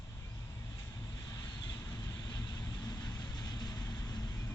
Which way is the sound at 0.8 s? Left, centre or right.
Left.